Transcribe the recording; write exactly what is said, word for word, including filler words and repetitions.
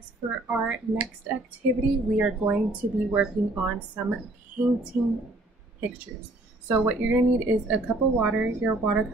For our next activity, we are going to be working on some painting pictures. So what you're gonna need is a cup of water, your watercolor.